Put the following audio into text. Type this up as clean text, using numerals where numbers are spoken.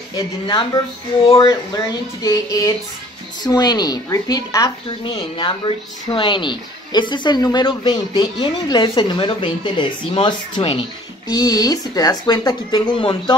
And the number for learning today, it's 20. Repeat after me, number 20. Este es el número 20 y en inglés el número 20 le decimos 20. Y si te das cuenta, aquí tengo un montón.